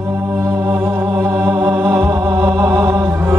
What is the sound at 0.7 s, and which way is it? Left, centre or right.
Music, right.